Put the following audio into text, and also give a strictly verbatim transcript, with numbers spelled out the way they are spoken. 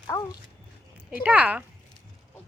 ও। এটা।